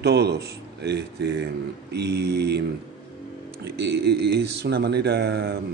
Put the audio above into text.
Todos, y es una manera.